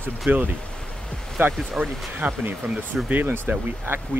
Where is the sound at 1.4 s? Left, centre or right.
Right.